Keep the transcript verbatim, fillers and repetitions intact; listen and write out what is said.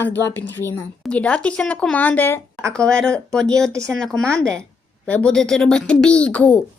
Два пінгвіна. Ділятися на команди. А коли ро- поділитеся на команди, ви будете робити бійку.